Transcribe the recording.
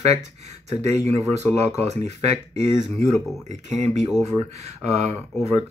Effect. Today, universal law, cause and effect is mutable. It can be